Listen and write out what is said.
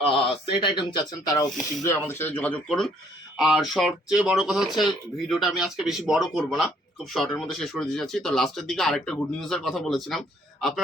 Set item চাচ্ছেন, তারা অতি শীঘ্রই আমাদের সাথে যোগাযোগ করুন। আর সবচেয়ে বড় কথা হচ্ছে, ভিডিওটা আমি আজকে বেশি বড় করবো না, খুব শর্টের মধ্যে শেষ করে দিয়ে যাচ্ছি। তো লাস্টের দিকে আরেকটা গুড নিউজের কথা বলেছিলাম। আপনারা।